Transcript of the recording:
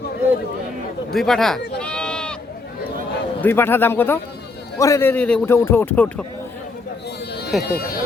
দুই পাঠা, দুই পাঠা দাম কত? ওরে রে রে রে, উঠো উঠো উঠো উঠো।